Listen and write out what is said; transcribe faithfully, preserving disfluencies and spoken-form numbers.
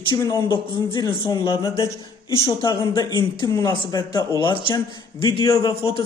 iki min on doqquzuncu ilin sonlarına dək iş otağında intim münasibətdə olarkən video və foto.